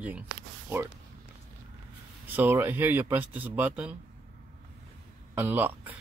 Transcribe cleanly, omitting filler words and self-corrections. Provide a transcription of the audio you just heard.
Port. So right here you press this button, unlock.